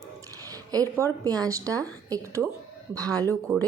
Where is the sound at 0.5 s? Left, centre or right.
Centre.